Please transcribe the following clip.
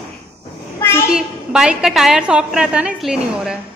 क्योंकि बाइक का tyre soft रहता है ना, इसलिए नहीं हो रहा है।